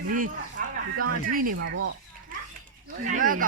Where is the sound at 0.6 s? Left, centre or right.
Right.